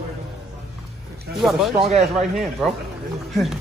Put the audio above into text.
You got a strong ass right hand, bro.